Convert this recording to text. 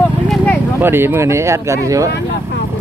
พอดีมื้อนี้แอดกันสิว่า